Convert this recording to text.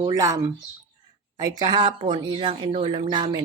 Ulam. Ay kahapon, ilang inulam namin.